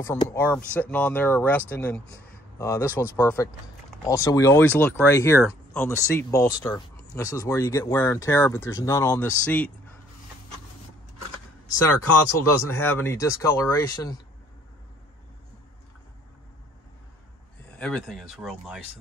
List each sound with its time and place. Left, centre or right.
0.0 s speech: centre
11.9 s speech: left
12.8 s speech: centre
17.7 s speech: centre